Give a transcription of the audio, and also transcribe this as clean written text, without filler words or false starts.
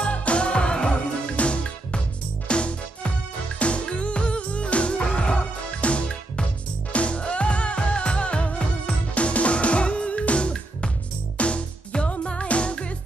You're my everything.